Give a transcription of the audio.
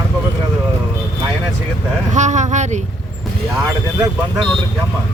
ಮಾಡ್ಕೋಬೇಕ್ರಿ, ಅದು ಕಾಯಿನ ಸಿಗುತ್ತೆ. ಹಾಂ ಹಾಂ ಹಾಂ ರೀ. 2 ದಿನದಾಗ ಬಂದ ನೋಡ್ರಿ ಕೆಮ್ಮ.